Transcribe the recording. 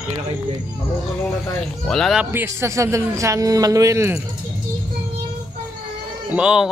Makukulong na tayo. Wala na piyesta sa San Manuel. Oo.